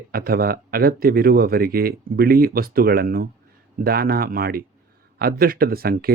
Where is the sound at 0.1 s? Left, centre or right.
Right.